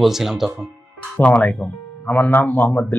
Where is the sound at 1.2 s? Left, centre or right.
Left.